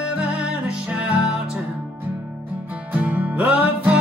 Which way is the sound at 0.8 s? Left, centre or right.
Centre.